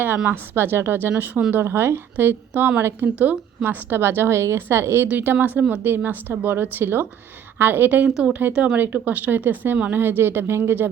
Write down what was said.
আর মাছ ভাজাটাও যেন সুন্দর হয়। তো এই তো আমার কিন্তু মাছটা ভাজা হয়ে গেছে। আর এই দুইটা মাছের মধ্যে এই মাছটা বড় ছিল, আর এটা কিন্তু উঠাইতেও আমার একটু কষ্ট হইতেছে, মনে হয় যে এটা ভেঙে যাবে।